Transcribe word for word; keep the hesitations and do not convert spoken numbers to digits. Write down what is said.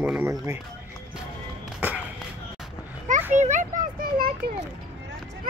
Monument में। Papi, where is the letter?